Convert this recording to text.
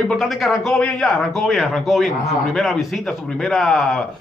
Lo importante es que arrancó bien ya, arrancó bien, arrancó bien. Su primera visita, su primera.